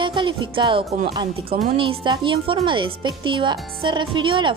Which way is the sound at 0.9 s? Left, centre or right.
Right.